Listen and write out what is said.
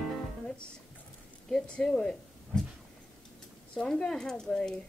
Let's get to it. So I'm gonna have a